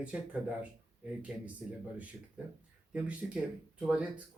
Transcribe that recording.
Kadar kendisiyle barışıktı. Demişti ki tuvalet